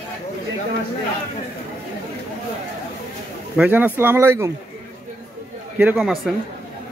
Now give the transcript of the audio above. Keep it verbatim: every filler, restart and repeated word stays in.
ভাইজান আসসালামু আলাইকুম, কিরকম আছেন?